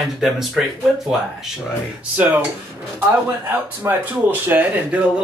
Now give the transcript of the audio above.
To demonstrate whiplash. Right. So I went out to my tool shed and did a little